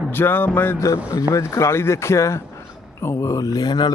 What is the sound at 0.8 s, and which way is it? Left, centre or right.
Speech, left.